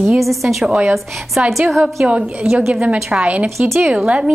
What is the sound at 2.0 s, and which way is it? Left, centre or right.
A woman's voice, centre.